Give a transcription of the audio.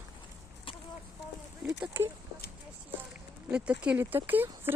Літаки. Літаки, літаки.